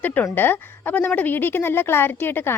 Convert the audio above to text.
ട്ടുണ്ട്. അപ്പോൾ നമ്മുടെ വീഡിയോയ്ക്ക് നല്ല ക്ലാരിറ്റി ആയിട്ട്.